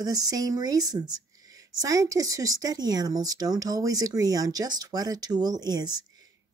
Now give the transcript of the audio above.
The same reasons. Scientists who study animals don't always agree on just what a tool is.